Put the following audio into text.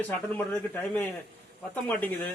Attend பண்றதுக்கு டைமே பத்த மாட்டேங்குது.